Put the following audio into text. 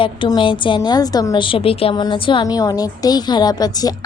Back to my channel. তোমরা সবাই কেমন আছো? আমি অনেকটাই খারাপ আছি।